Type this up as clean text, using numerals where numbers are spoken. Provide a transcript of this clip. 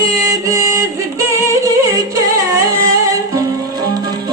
Delice.